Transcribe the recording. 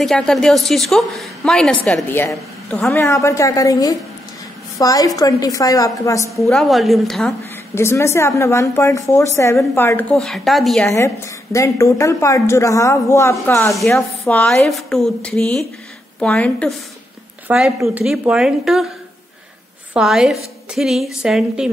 क्या कर दिया, उस चीज को माइनस कर दिया है। तो हम यहाँ पर क्या करेंगे, 525 आपके पास पूरा वॉल्यूम था जिसमें से आपने 1.47 पार्ट को हटा दिया है, then total part जो रहा वो आपका आ गया 523.53 सेंटीमीटर।